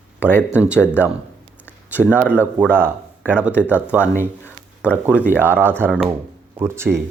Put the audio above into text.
ప్రయత్నం చేద్దాం. చిన్నారులకు కూడా గణపతి తత్వాన్ని, ప్రకృతి ఆరాధనను గూర్చి.